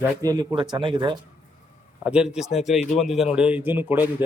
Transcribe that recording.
ಜಾತಿಯಲ್ಲಿ ಕೂಡ ಚೆನ್ನಾಗಿದೆ. ಅದೇ ರೀತಿ ಸ್ನೇಹಿತರೆ, ಇದು ಒಂದಿದೆ ನೋಡಿ, ಇದನ್ನು ಕೊಡೋದಿದೆ.